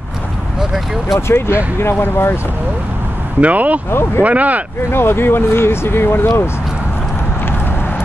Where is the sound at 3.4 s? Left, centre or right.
Right.